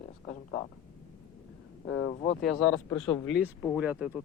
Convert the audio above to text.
Скажімо так. Вот я зараз прийшов в ліс погуляти. Тут.